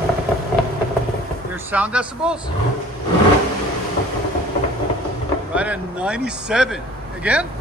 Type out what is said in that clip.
Here's sound decibels. Right at 97. Again.